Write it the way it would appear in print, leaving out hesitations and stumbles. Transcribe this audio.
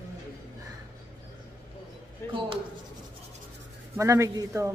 Cold. Malamig dito.